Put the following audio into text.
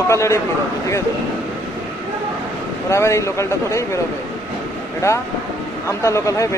লোকালেরই ভিড় আছে, ঠিক আছে। ওরা আবার এই লোকালটা ধরেই বেরোবে, এটা আমতা লোকাল হয়ে।